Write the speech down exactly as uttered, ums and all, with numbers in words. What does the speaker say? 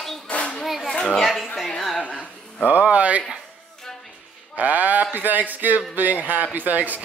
Uh, Some Yeti thing, I don't know. all right. Happy Thanksgiving, happy Thanksgiving.